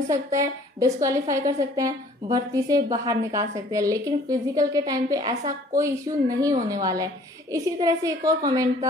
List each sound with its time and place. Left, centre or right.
0.1 s a woman's voice: centre